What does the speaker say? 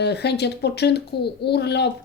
Chęć odpoczynku, urlop.